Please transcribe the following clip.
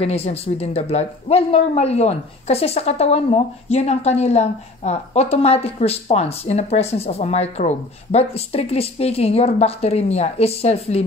Organisms within the blood. Well, normal yon. Kasi sa katawan mo, yun ang kanilang automatic response in the presence of a microbe. But strictly speaking, your bacteremia is self-limiting.